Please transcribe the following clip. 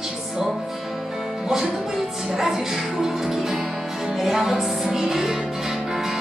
Часов, может быть, ради шутки рядом свели.